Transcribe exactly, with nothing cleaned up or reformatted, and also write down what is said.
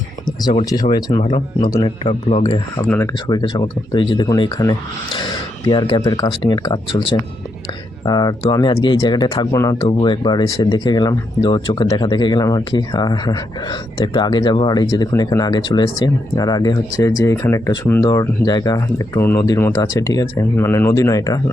আশা করছি সবাই আছেন ভালো। নতুন একটা ব্লগে আপনাদেরকে সবাইকে স্বাগত। তো এই যে দেখুন, এখানে পিয়ার ক্যাপের কাস্টিংয়ের কাজ চলছে। আর তো আমি আজকে এই জায়গাটায় থাকবো না, তবু একবার এসে দেখে গেলাম, তো চোখের দেখা দেখে গেলাম আর কি। আর তো একটু আগে যাবো। আর এই যে দেখুন, এখানে আগে চলে এসেছি। আর আগে হচ্ছে যে এখানে একটা সুন্দর জায়গা, একটু নদীর মতো আছে, ঠিক আছে, মানে নদী নয় এটা।